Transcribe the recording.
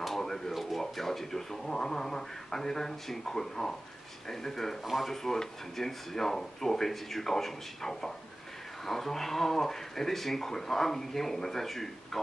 然后那个我表姐就说：“哦，阿嬷阿嬷，按呢咱先睏吼。”哎，那个阿嬷就说很坚持要坐飞机去高雄洗头发，然后说：“哦，哎，你先睏吼，啊，明天我们再去高。”